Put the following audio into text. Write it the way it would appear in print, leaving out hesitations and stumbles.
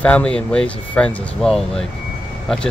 Family in ways of friends as well, like not just.